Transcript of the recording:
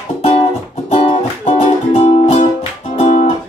(no speech)